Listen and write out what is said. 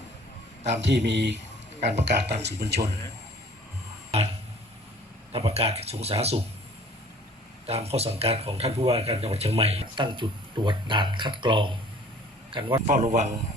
ตามที่มีการประกาศตามสื่อมวลชน ตามประกาศกระทรวงสาธารณสุข ตามข้อสั่งการของท่านผู้ว่าการจังหวัดเชียงใหม่ ตั้งจุดตรวจด่านคัดกรอง การวัดเฝ้าระวัง